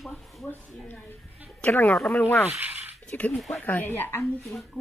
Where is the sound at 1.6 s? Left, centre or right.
Left.